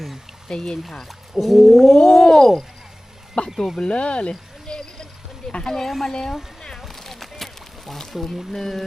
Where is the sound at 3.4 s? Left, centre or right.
Left.